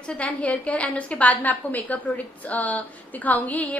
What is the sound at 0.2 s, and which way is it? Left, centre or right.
A woman's voice, left.